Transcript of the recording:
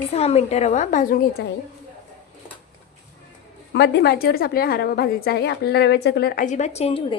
6 मिनटं रवा भाजून घ्यायचा आहे. मध्यम आचेवरच आपल्याला हा रवा भाजायचा आहे. आपल्याला रव्याचा कलर अजिबात चेंज होऊ.